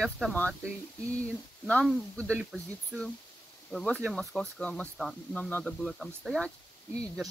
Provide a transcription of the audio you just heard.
Автоматы. И нам выдали позицию возле Московского моста. Нам надо было там стоять и держать.